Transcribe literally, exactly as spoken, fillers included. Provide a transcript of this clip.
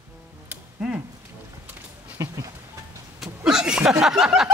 Hmm.